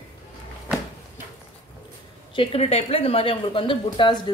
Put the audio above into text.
Checked டைப்பில் இந்த மாதிரி உங்களுக்கு வந்து புட்டாஸ்.